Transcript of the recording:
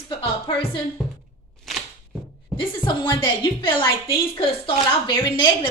Person. This is someone that you feel like things could have started out very negative.